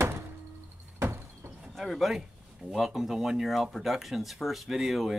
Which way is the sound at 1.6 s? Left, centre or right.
Centre.